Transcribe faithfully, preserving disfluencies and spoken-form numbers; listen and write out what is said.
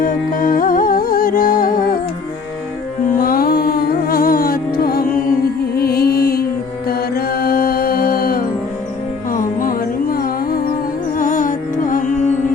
মা ত্বং হি তারা, আমার মা ত্বং।